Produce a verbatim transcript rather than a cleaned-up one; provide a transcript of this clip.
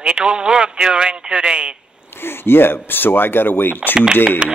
It will work during two days. Yeah, so I gotta wait two days.